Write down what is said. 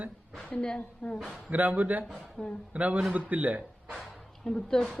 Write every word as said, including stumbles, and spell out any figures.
പിന്നെ ആ. ഗ്രാമ്പൂന്റെ ആ. ഗ്രാമ്പൂവിന് വിത്തില്ലേ? വിത്ത്.